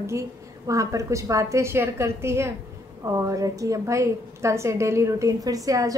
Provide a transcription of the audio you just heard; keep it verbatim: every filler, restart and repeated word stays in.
वहाँ पर कुछ बातें शेयर करती है और कि अब भाई कल से डेली रूटीन फिर से आ जाओ।